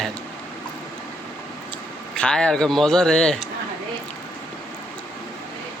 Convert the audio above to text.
খায় আর মজা রে।